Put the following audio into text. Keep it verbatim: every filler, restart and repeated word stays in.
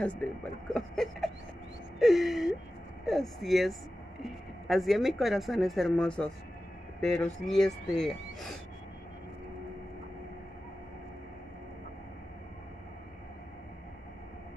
Del balcón. Así es. Así es, mis corazones hermosos. Pero sí, este...